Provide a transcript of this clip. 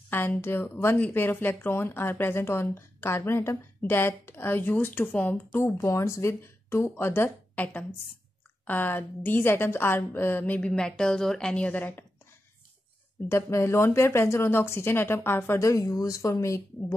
and one pair of electron are present on carbon atom that are used to form two bonds with two other atoms. These atoms are maybe metals or any other atom. The lone pair present on the oxygen atom are further used for make